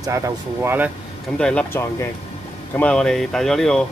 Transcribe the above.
炸豆腐嘅話咧，咁都係粒狀嘅。咁啊，我哋大約呢度。